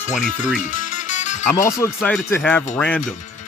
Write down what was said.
23. I'm also excited to have Random.